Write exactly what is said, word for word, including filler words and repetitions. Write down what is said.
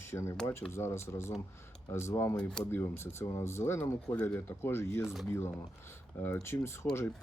Ще не бачив. Зараз разом з вами і подивимося. Це у нас в зеленому кольорі, а також є з білому. Е, Чимсь схожий.